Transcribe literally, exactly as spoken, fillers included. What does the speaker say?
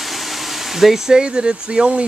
They say that it's the only